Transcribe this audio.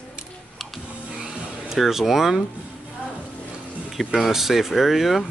Here's one. Keep it in a safe area.